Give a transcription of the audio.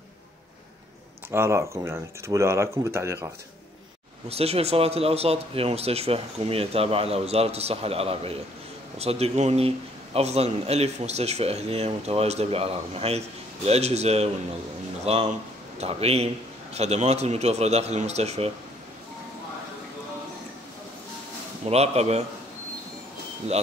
آرائكم يعني كتبوا لي آرائكم بالتعليقات. مستشفى الفرات الأوسط هي مستشفى حكومية تابعة لوزارة الصحة العراقية، وصدقوني أفضل من 1000 مستشفى أهلية متواجدة بالعراق من حيث الأجهزة والنظام، التعقيم، الخدمات المتوفرة داخل المستشفى، مراقبة.